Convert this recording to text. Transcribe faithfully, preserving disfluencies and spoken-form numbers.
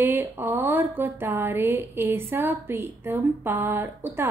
और को तारे ऐसा प्रीतम पार उतारे।